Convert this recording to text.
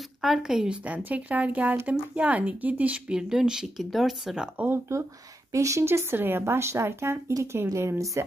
Arka yüzden tekrar geldim. Yani gidiş 1, dönüş 2, 4 sıra oldu. 5. sıraya başlarken ilik evlerimizi